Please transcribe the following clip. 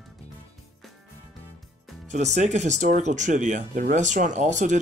For the sake of historical trivia, the restaurant also did